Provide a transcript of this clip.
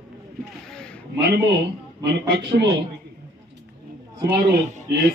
మనము మన పక్షము సుమారు ఏ.